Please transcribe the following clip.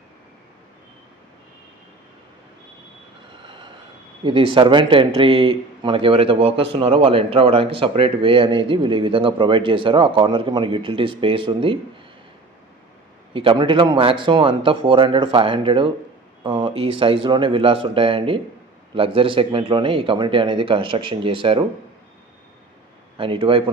ఇది servant entry. మనకి ఎవరైతే వర్కర్స్ ఉన్నారో వాళ్ళు ఎంటర్ అవ్వడానికి సపరేట్ వే అనేది వీళ్ళు ఈ విధంగా ప్రొవైడ్ చేశారు. ఆ కార్నర్కి మనకి యూటిలిటీ స్పేస్ ఉంది. ఈ కమ్యూనిటీలో మ్యాక్సిమం అంతా 400, 500 ఈ సైజులోనే విల్లాస్ ఉంటాయండి. లగ్జరీ సెగ్మెంట్లోనే ఈ కమ్యూనిటీ అనేది కన్స్ట్రక్షన్ చేశారు. అండ్ ఇటువైపు.